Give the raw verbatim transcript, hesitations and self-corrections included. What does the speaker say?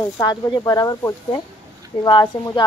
सात बजे बराबर पहुँच के फिर वहाँ से मुझे।